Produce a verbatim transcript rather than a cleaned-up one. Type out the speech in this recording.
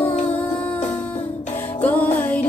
Có ai.